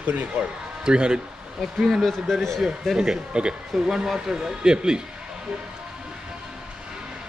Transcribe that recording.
Put it in your cart. 300. 300, so that is your. That is Okay. So one water, right? Yeah, please.